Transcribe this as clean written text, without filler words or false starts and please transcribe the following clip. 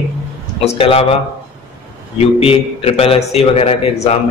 उसके अलावा UP SSC वगैरह के एग्ज़ाम।